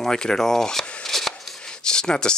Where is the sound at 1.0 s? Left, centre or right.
Centre.